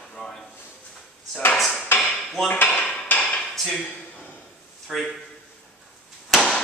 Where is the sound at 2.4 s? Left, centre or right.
Left.